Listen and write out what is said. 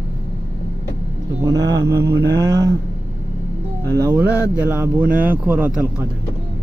شوفونا أمامنا الأولاد يلعبون كرة القدم.